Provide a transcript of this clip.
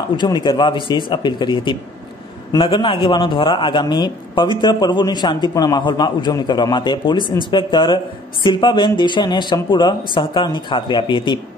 ઉજવણી કરવા વિશેષ અપીલ કરી હતી. નગરના આગેવાનો દ્વારા આગામી પવિત્ર પર્વોની શાંતિપૂર્ણ માહોલમાં ઉજવણી કરવા માટે પોલીસ ઇન્સ્પેક્ટર શિલ્પાબેન દેસાઈને સંપૂર્ણ સહકારની ખાતરી આપી હતી.